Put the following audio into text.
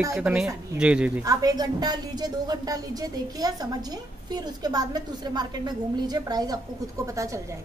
दिक्कत नहीं है। जी जी जी। आप 1 घंटा लीजिए, 2 घंटा लीजिए, देखिए, समझिए, फिर उसके बाद में दूसरे मार्केट में घूम लीजिए, प्राइस आपको खुद को पता चल जाएगा।